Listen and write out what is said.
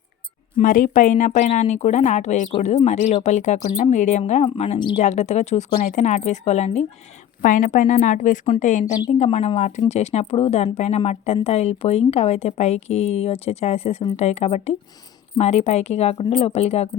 మరీ పైన పైన అని కూడా నాటు వేయకూడదు, మరీ లోపలికి కాకుండా మీడియంగా మనం జాగ్రత్తగా చూసుకొని అయితే నాటు వేసుకోవాలండి. పైన పైన నాటు వేసుకుంటే ఏంటంటే ఇంకా మనం వాటరింగ్ చేసినప్పుడు దానిపైన మట్టి అంతా వెళ్ళిపోయి ఇంకా అవైతే పైకి వచ్చే ఛాన్సెస్ ఉంటాయి. కాబట్టి మరీ పైకి కాకుండా లోపలికి కాకుండా.